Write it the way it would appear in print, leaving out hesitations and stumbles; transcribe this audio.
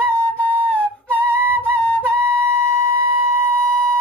(no speech)